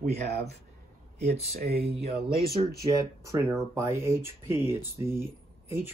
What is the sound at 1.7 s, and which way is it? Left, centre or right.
Speech, right.